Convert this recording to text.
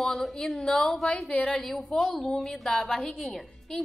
E não vai ver ali o volume da barriguinha.